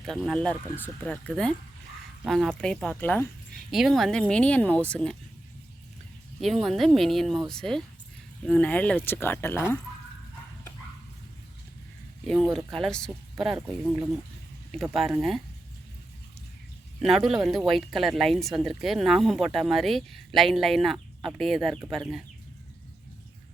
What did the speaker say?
இருக்காங்க, நல்லா இருக்காங்க, சூப்பராக இருக்குது. வாங்க அப்படியே பார்க்கலாம். இவங்க வந்து மினியன் மவுஸுங்க. இவங்க வந்து மினியன் மவுஸு. இவங்க நிழலில் வச்சு காட்டலாம். இவங்க ஒரு கலர் சூப்பராக இருக்கும் இவங்களும். இப்போ பாருங்கள், நடுவில் வந்து white colour lines வந்திருக்கு. நாமம் போட்ட மாதிரி லைன் லைனாக அப்படியே தான் இருக்குது பாருங்கள்.